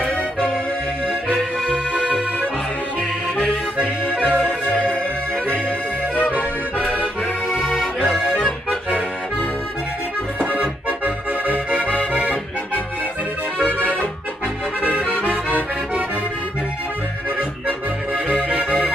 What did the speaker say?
(no speech)